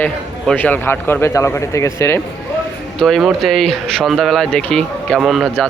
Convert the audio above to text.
বরিশাল ঘাট করবে ঝালকাঠি থেকে সেরে। তো এই মুহূর্তে এই সন্ধ্যাবেলায় দেখি কেমন।